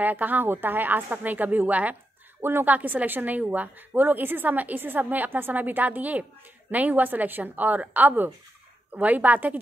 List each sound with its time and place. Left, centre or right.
0.0 s a woman's voice: right